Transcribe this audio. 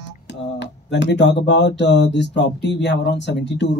When we talk about this property, we have around 72